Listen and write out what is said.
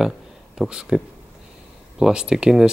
Toks kaip plastikinis.